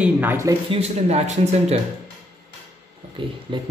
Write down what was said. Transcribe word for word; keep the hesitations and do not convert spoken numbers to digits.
Nightlight feature in the Action Center. Okay, let